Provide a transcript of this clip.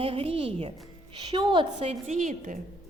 Гріє. Що це, діти?